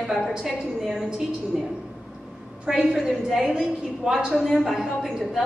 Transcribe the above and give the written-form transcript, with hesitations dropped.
By protecting them and teaching them. Pray for them daily, keep watch on them by helping develop.